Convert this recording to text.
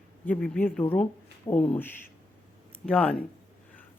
gibi bir durum olmuş. Yani.